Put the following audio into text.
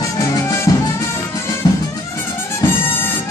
(no speech)